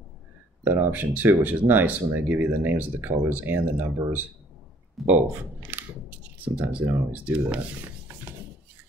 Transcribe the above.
That option too, which is nice when they give you the names of the colors and the numbers both. Sometimes they don't always do that.